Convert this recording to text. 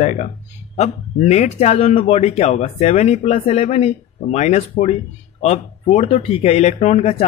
जाएगा। अब net charge on the body क्या होगा, 7e plus 11e तो -4e। अब 4 तो ठीक है, इलेक्ट्रॉन का।